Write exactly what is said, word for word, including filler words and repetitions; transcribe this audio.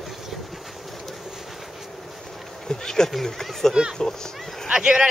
光抜かされと。あ、決められ。